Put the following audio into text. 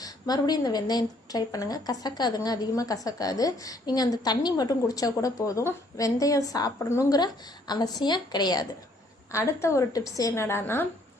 மறுபடியும் இந்த வெந்தயம் ட்ரை பண்ணுங்கள். கசக்காதுங்க, அதிகமாக கசக்காது. நீங்கள் அந்த தண்ணி மட்டும் குடித்தா கூட போதும், வெந்தயம் சாப்பிடணுங்கிற அவசியம் கிடையாது. அடுத்த ஒரு டிப்ஸ் என்னடான்னா,